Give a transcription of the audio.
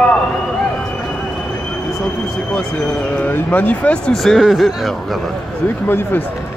Ils sont tous, c'est quoi? C'est ils manifestent ou c'est Eh, regarde. C'est eux qui manifestent?